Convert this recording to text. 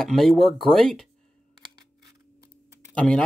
That may work great. I mean,